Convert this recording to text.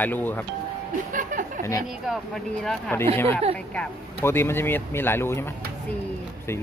ายรูครับ อัน แค่ เนี้ย นี้ก็พอดีแล้วค่ะ พอดีใช่ไหม ไปกลับ ปกติมันจะมีหลายรูใช่ไหม สี่ สี่